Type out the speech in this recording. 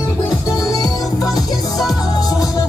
With a little funky soul.